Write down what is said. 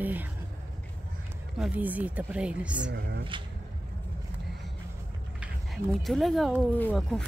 Uma visita para eles. Uhum. É muito legal a